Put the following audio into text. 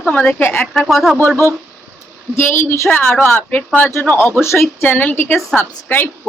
তোমাদেরকে একটা কথা বলবো যে এই বিষয়ে আরো আপডেট পাওয়ার জন্য অবশ্যই চ্যানেলটিকে সাবস্ক্রাইব।